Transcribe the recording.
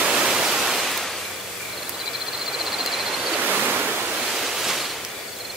(no speech)